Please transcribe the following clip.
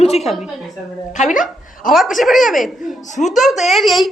লুচি খাবি? খাবি না? আবার পেশে বেড়ে যাবে। শুধু এর এই।